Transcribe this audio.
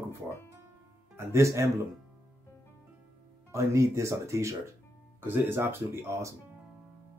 Looking for. And this emblem, I need this on a t-shirt because it is absolutely awesome.